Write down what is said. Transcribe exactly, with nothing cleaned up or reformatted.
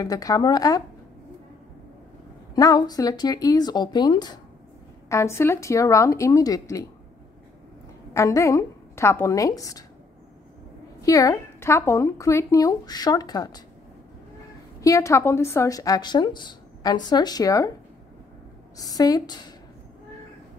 The camera app. Now select here is opened and select here run immediately, and then tap on next. Here tap on create new shortcut. Here tap on the search actions and search here set.